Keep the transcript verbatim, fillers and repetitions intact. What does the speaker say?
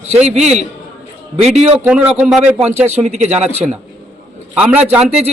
সেই বিল বিডিও কোনো রকমভাবে পঞ্চায়েত সমিতিকে জানাচ্ছে না। আমরা জানতে।